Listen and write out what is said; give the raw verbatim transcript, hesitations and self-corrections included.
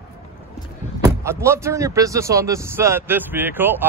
I'd love to earn your business on this, uh, this vehicle.